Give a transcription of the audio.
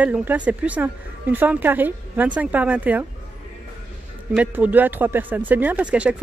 Donc là, c'est plus une forme carrée, 25 par 21. Ils mettent pour 2 à 3 personnes. C'est bien parce qu'à chaque fois,